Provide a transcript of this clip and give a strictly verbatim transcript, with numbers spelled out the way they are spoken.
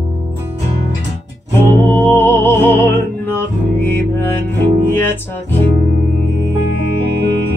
Born a babe and yet a king.